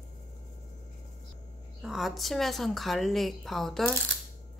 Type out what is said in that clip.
아침에 산 garlic powder.